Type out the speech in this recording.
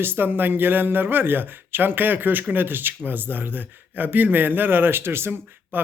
Arabistan'dan gelenler var ya, Çankaya Köşkü'ne de çıkmazlardı. Ya bilmeyenler araştırsın.